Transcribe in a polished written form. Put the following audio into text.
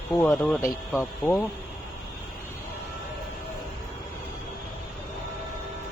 பூ அறுவடை பார்ப்போம்.